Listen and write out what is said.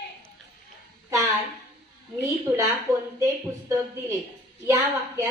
काल मी तुला कोणते पुस्तक दिले या वाक्यात.